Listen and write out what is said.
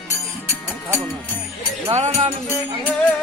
আমি খাবো না। না না না, আমি।